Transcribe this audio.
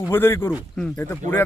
उभं जरी करू, नाही तर पुढे.